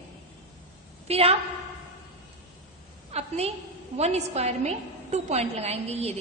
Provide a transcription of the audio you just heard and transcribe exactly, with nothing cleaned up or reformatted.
फिर आप अपने वन स्क्वायर में टू पॉइंट लगाएंगे। ये।